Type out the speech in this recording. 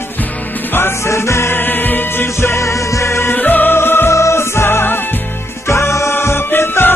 A semente generosa, capital.